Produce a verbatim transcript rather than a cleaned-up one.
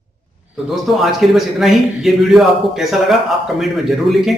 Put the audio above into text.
तो दोस्तों आज के लिए बस इतना ही। ये वीडियो आपको कैसा लगा आप कमेंट में जरूर लिखें।